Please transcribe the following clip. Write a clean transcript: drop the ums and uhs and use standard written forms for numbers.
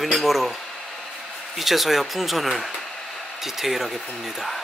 눈이 멀어 이제서야 풍선을 디테일하게 봅니다.